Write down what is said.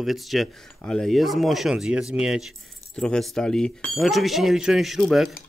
Powiedzcie, ale jest mosiądz, jest miedź, trochę stali. No oczywiście nie liczyłem śrubek.